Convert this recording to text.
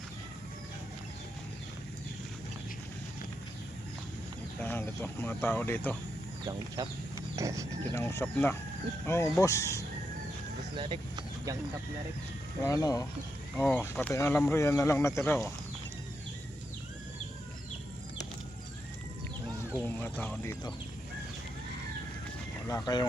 Ito, mga tao dito. Junk shop. Kinausap na. Oh, boss. Boss na rek. Junk shop na rek. Wala na oh. Oh, pati alam riyan na lang natira oh. Kung mga tao dito. Wala kayong